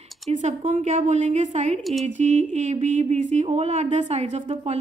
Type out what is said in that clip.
इन सबको हम क्या बोलेंगे? Side AG, AB, BC, all are the sides of the.